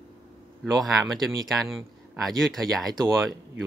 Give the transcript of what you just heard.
โลหะมันจะมีการยืดขยายตัวอยู่